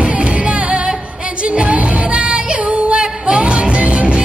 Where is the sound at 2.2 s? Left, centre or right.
Right.